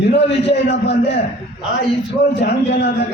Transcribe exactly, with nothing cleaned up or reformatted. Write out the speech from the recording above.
ಇರೋ ವಿಷಯ ಏನಪ್ಪ ಅಂದ್ರೆ, ಆ ಇಸ್ಕೊಂಡು ಚಾಂಗ್ ಜನ.